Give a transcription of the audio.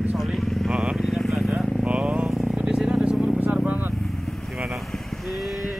Soli, punyanya Belanda. Oh. Itu di sini ada sumur besar banget. Di mana? Di